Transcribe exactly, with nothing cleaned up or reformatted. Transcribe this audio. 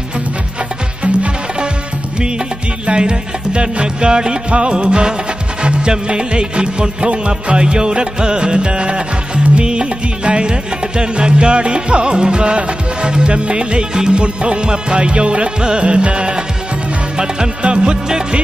मीदी लाइरदना गाड़ी फाउबा चमेलैगी कोंथोंग मपा यौरकपदा मीदी लाइरदना गाड़ी फाउबा चमेलैगी कोंथोंग मपा यौरकपदा मथंता मुचखी।